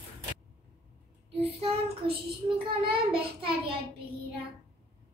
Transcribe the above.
دوستان، کوشش می‌کنم بهتر یاد بگیرم.